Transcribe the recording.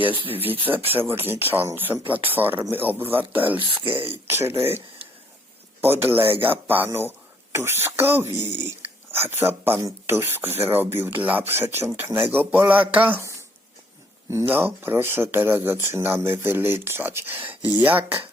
Jest wiceprzewodniczącym Platformy Obywatelskiej, czyli podlega panu Tuskowi. A co pan Tusk zrobił dla przeciętnego Polaka? No, proszę, teraz zaczynamy wyliczać. Jak